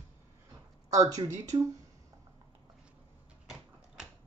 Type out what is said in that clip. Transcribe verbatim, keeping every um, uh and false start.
R two D two.